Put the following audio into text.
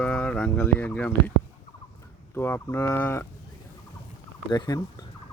রাঙ্গালিয়া গ্রামে। তো আপনারা দেখেন।